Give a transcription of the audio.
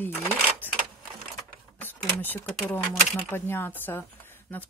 Лифт, с помощью которого можно подняться на